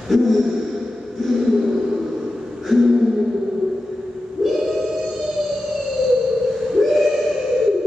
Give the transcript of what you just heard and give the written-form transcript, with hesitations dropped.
Wee! Wee!